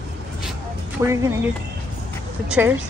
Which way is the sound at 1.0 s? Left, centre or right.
Centre.